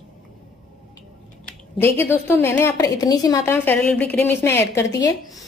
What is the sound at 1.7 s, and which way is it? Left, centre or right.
A woman's voice, centre.